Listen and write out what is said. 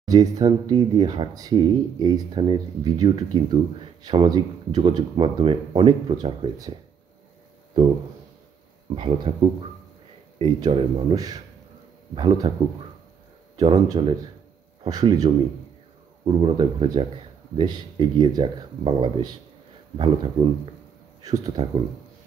যে স্থানটি দিয়ে হাঁটছি এই স্থানের ভিডিওটি কিন্তু সামাজিক যোগাযোগ মাধ্যমে অনেক প্রচার হয়েছে। তো ভালো থাকুক এই চরের মানুষ, ভালো থাকুক চরাঞ্চলের ফসলি জমি, উর্বরতায় ভরে যাক দেশ, এগিয়ে যাক বাংলাদেশ। ভালো থাকুন, সুস্থ থাকুন।